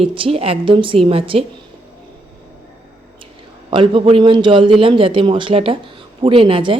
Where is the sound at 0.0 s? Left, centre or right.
Right.